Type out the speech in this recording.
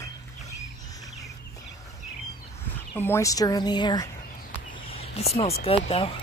The moisture in the air. It smells good though.